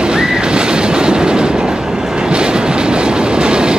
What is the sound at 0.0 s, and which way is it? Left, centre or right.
Train, centre.